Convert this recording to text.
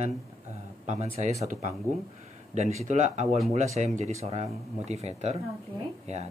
paman saya satu panggung, dan disitulah awal mula saya menjadi seorang motivator. Ya.